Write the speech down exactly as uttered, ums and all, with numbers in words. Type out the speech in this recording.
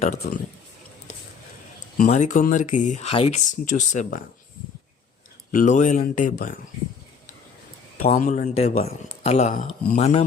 మాట్లాడుతుంది. మరికొందరికి హైట్స్ని చూస్తే భయం, లోయలంటే భయం, పాములంటే భయం. అలా మన.